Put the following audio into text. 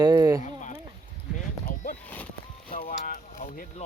อ แม่นเอาเบิด แต่ว่าเขาเฮ็ด